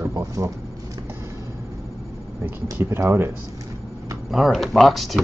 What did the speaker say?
Both of them. They can keep it how it is. All right, box 2.